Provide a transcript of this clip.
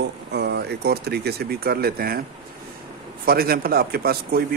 एक और तरीके से भी कर लेते हैं। फॉर एग्जांपल आपके पास कोई भी